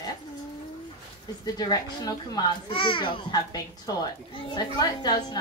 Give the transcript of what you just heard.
Is the directional commands that the dogs have been taught. So Flirt does know.